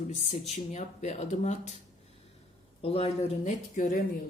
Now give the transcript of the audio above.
Bir seçim yap ve adım at. Olayları net göremiyorsun.